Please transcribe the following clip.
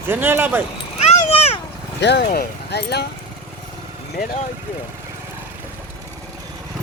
જેનેલા ભાઈ જો આલા મેળો આવી ગયો.